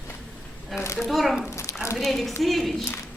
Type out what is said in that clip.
В котором Андрей Алексеевич.